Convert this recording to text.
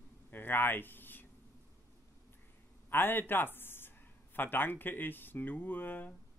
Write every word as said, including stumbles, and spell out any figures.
Reich. All das verdanke ich nur.